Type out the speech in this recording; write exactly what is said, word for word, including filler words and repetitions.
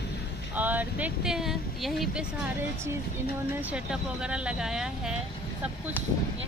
और देखते हैं यहीं पे सारे चीज़ इन्होंने सेटअप वगैरह लगाया है, सब कुछ।